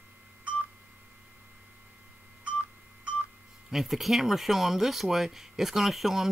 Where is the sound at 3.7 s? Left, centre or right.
Centre.